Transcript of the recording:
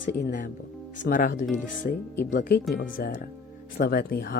І небо, смарагдові ліси і блакитні озера, славетний.